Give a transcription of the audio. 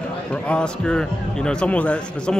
For Oscar, you know, it's almost.